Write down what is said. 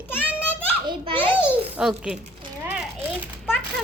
এইবার ওকে। এবার এই।